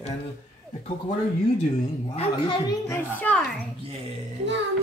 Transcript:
And Coco, what are you doing? Wow, I'm coloring a shark. Yeah. No.